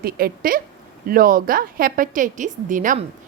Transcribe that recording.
8 ലോക ഹെപ്പറ്റൈറ്റിസ് ദിനം.